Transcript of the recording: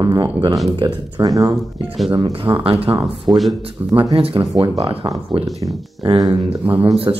I'm not gonna get it right now because I can't afford it. My parents can afford it, but I can't afford it, you know. And my mom said